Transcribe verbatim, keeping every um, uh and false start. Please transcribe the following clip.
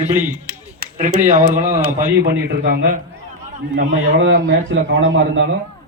Triple E triple E அவர்களும் பதிவு பண்ணிட்டு இருக்காங்க. நம்ம எவ்வளோ மேட்ச்சில் கவனமாக இருந்தாலும்.